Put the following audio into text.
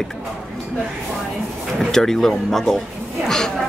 A dirty little muggle.